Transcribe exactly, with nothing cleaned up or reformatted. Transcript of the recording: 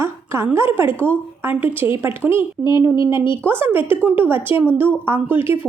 కంగారు పడుకు అంటూ చేయి పట్టుకుని, నేను నిన్న నీకోసం వెతుక్కుంటూ వచ్చే ముందు అంకుల్కి.